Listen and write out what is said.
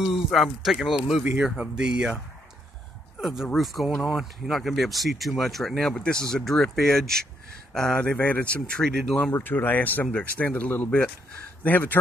I'm taking a little movie here of the roof going on. You're not going to be able to see too much right now, but this is a drip edge. They've added some treated lumber to it. I asked them to extend it a little bit. They have a